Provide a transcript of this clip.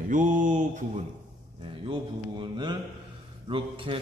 요 부분, 요 부분을 이렇게.